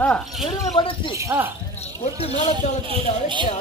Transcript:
பெருமைப்படுத்தி கொட்டு மேலத்தாளத்தோடு அழைக்க.